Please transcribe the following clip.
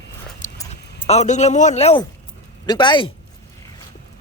เอาดึงละม้วนเร็ว ดึงไป